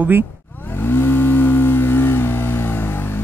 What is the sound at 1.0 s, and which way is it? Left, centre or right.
Vehicle, left.